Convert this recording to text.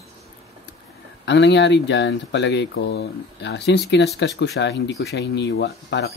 Ang nangyari dyan, sa palagay ko, since kinaskas ko siya, hindi ko siya hiniwa para.